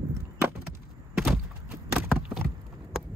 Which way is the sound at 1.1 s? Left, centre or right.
Centre.